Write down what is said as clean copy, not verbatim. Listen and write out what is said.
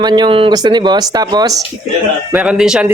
Naman yung gusto ni boss. Tapos, meron din siyang